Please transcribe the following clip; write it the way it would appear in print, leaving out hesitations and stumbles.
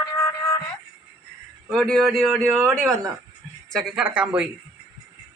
ഓടി ഓടി ഓടി ഓടി വന്നു. ചെക്കൻ കിടക്കാൻ പോയി.